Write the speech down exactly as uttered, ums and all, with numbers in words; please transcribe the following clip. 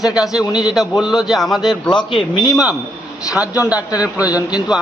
কাছে উনি যেটা বলল যে আমাদের ব্লকে মিনিমাম সাতজন ডাক্তারের প্রয়োজন, কিন্তু।